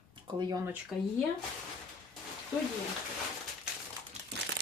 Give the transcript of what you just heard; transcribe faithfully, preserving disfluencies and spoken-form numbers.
Клейоночка є. Тоді.